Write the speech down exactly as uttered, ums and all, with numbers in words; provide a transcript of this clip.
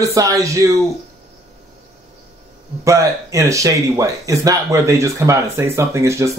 Criticize you, but in a shady way. It's not where they just come out and say something. It's just